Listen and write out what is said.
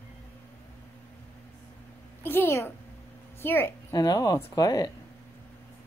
You can't even hear it. I know, it's quiet.